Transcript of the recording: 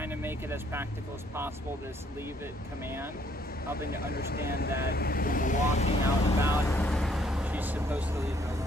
Trying to make it as practical as possible, this leave it command, helping to understand that when we're walking out and about, she's supposed to leave it alone.